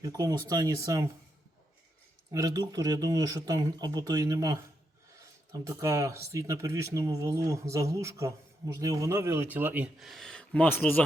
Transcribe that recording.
В якому стані сам редуктор. Я думаю, що там або то і нема. Там така стоїть на первічному валу заглушка. Можливо, вона вилетіла і масло.